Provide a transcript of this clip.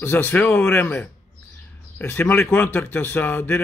Za sve ovo vreme, jeste imali kontakta sa